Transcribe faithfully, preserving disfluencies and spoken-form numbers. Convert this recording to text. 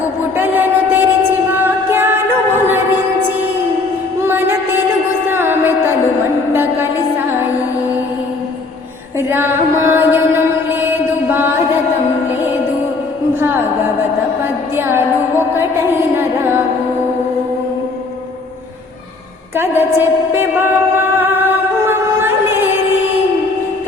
పుటలను తెరిచి వాక్యాలు మునరించి మన తెలుగు సామెతలు మంట కలిసాయి. రామాయణం లేదు, భారతం లేదు, భాగవత పద్యాలు ఒకటైన రావు. కథ చెప్పే బామ్మ అమ్మమ్మ లేరి.